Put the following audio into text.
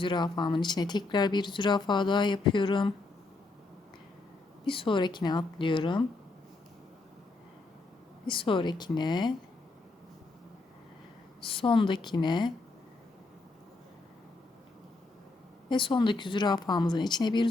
Zürafamın içine tekrar bir zürafa daha yapıyorum. Bir sonrakine atlıyorum. Bir sonrakine, sondakine ve sondaki zürafamızın içine bir